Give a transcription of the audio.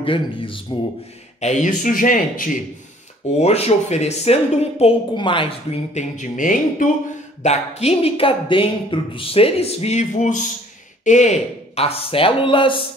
Organismo. É isso, gente. Hoje oferecendo um pouco mais do entendimento da química dentro dos seres vivos e as células.